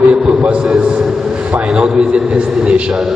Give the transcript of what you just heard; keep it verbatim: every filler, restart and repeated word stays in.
Where your purpose is, find out where is your destination.